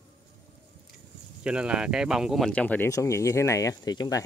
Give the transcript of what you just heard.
Cho nên là cái bông của mình trong thời điểm sổ nhị như thế này á, thì chúng ta.